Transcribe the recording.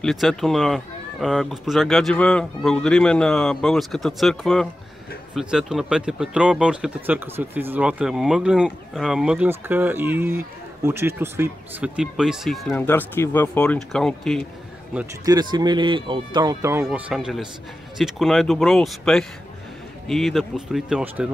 Лицето на госпожа Гаджева. Благодариме на Българската църква в лицето на Петя Петрова, Българската църква Свети Злата Мъгленска и училището Свети Паисий Хилендарски в Ориндж Каунти на 40 мили от даунтаун Лос Анджелес. Всичко най-добро, успех и да построите още едно.